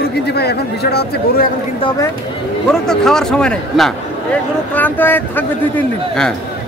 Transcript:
গরু কিনছি ভাই, এখন বিষয়টা হচ্ছে গরু এখন কিনতে হবে, গরু তো খাওয়ার সময় নেই। না, এই গরু ক্লান্ত হয়ে থাকবে 2-3 দিন। হ্যাঁ।